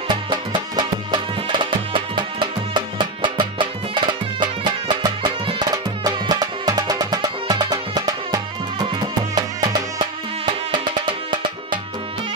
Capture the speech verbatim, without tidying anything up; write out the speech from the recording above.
(no speech)